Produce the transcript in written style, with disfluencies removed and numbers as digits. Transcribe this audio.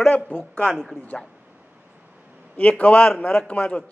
પડે, ભૂક્કા નીકળી જાય. એકવાર નરકમાં જો.